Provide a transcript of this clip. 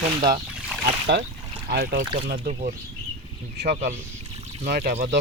সন্ধ্যা 8টায়, আর এটা হচ্ছে আপনার দুপুর সকাল 9টা বা 10।